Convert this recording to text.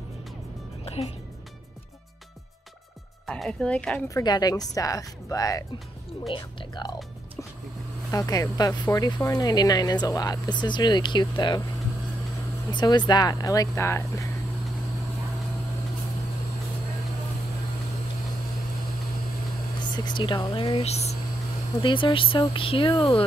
Okay. I feel like I'm forgetting stuff, but we have to go. Okay, but $44.99 is a lot. This is really cute though. And so is that. I like that. $60. Well, these are so cute.